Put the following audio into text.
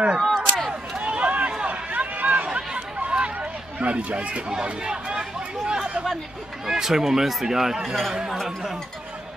Matty J's getting buggy. Got 2 more minutes to go.